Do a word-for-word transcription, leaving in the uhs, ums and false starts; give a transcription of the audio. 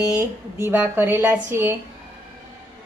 દીવા કરેલા છીએ.